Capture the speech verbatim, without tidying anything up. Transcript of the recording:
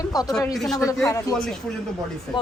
কতটা রিজনেবল ভাড়া দিচ্ছে। চুয়াল্লিশ পর্যন্ত বডি সাইজ।